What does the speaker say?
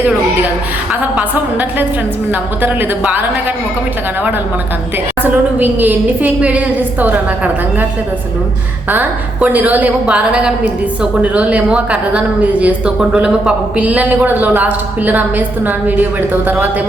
చూడబుద్ధి కాదు అసలు. పస ఉండట్లేదు ఫ్రెండ్స్, మీరు నమ్ముతారో లేదో. బాలన కానీ ముఖం ఇట్లా కనబడాలి మనకు అంతే. అసలు నువ్వు ఇంక ఎన్ని ఫేక్ వీడియోలు తీస్తావురా, నాకు అర్థం కావట్లేదు అసలు. కొన్ని రోజులు ఏమో బాలన కానీ మీరు తీస్తావు, కొన్ని రోజులు ఏమో ఆ కర్రదానం మీద చేస్తావు, కొన్ని రోజులు ఏమో పాపం పిల్లల్ని కూడా లాస్ట్ పిల్లలు అమ్మేస్తున్నాను వీడియో పెడతావు, తర్వాత ఏమో.